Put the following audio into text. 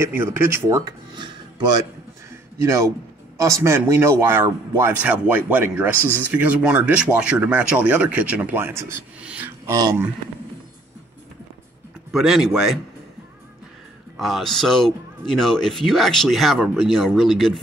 Hit me with a pitchfork. But, you know, us men, we know why our wives have white wedding dresses. It's because we want our dishwasher to match all the other kitchen appliances. But anyway, so, you know, if you actually have a, you know, really good